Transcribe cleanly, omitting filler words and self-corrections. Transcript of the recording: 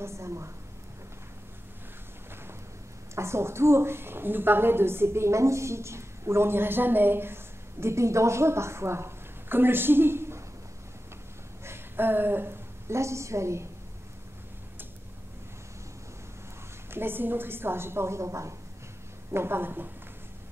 À moi. À son retour, il nous parlait de ces pays magnifiques où l'on n'irait jamais, des pays dangereux parfois, comme le Chili. Là, j'y suis allée. Mais c'est une autre histoire, j'ai pas envie d'en parler. Non, pas maintenant.